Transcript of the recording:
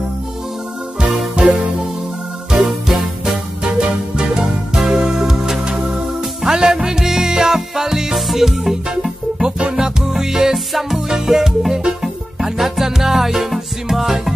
Alembi ndi Afarisi pofuna kuyesa Mbuye anadza naye mzimayi.